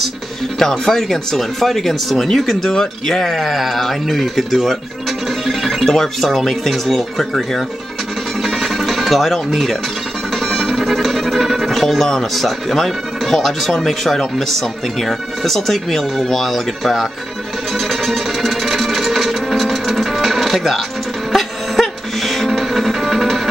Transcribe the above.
Down, fight against the wind, fight against the wind, you can do it! Yeah, I knew you could do it. The Warp Star will make things a little quicker here. Though I don't need it. Hold on a sec. I just want to make sure I don't miss something here. This will take me a little while to get back. Take that.